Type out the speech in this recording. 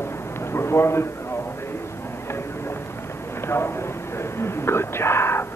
Performed it. Good job.